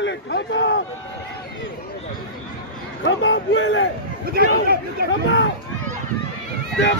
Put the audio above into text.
Come on. Come on, Willie. Come on. Step.